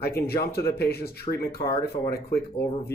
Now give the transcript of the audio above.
I can jump to the patient's treatment card if I want a quick overview.